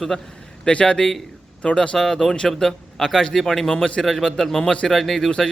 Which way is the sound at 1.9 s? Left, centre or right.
Centre.